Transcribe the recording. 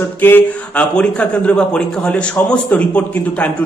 পরিষদকে পরীক্ষা কেন্দ্র বা পরীক্ষা হলে সমস্ত রিপোর্ট কিন্তু টাইম টু